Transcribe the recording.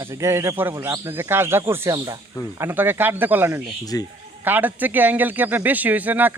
আচ্ছা, এটা পরে বলবো। আপনি যে কাজটা করছি আমরা, আপনি তাকে কাঠ দিয়ে কলা নিলে, জি। কাঠের থেকে অ্যাঙ্গেল কি আপনার বেশি হয়েছে না?